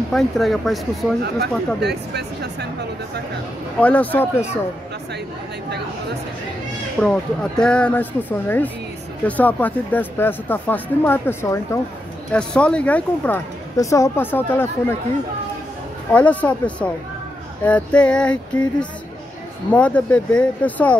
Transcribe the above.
Para entrega, para excursões de transportador. 10 peças já sai no valor do atacado. Olha só, pessoal. Para sair na entrega do Moda Center. Pronto, até na excursão, não é isso? Isso. Pessoal, a partir de 10 peças tá fácil demais, pessoal. Então é só ligar e comprar. Pessoal, vou passar o telefone aqui. Olha só, pessoal. É TR Kids, Moda Bebê. Pessoal,